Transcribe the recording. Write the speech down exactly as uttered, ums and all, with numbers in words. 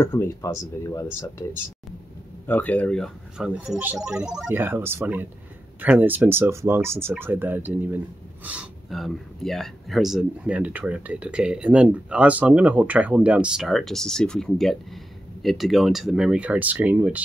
Let me pause the video while this updates. Okay, there we go. I finally finished updating. Yeah, that was funny. Apparently it's been so long since I played that I didn't even... Um, yeah, there was a mandatory update. Okay, and then also I'm gonna hold, try holding down start just to see if we can get it to go into the memory card screen, which